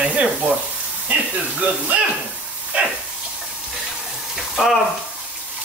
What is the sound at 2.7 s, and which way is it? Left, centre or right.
Dog, right.